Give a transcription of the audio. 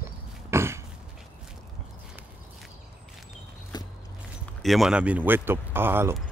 Yeah, man, I've been wet up all up.